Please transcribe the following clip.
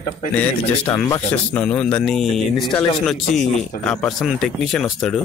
నేనైతే just unbox చేస్తున్నాను. దాన్ని ఇన్స్టాలేషన్ వచ్చి ఆ పర్సన్ టెక్నీషియన్ వస్తాడు.